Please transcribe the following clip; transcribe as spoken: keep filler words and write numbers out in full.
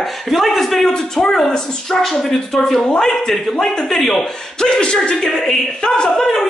If you like this video tutorial, this instructional video tutorial, if you liked it, if you liked the video, please be sure to give it a thumbs up. Let me know what